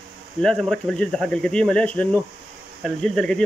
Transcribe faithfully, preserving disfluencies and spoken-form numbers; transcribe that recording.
لازم نركب الجلدة حق القديمة. ليش؟ لأنه الجلدة القديمة.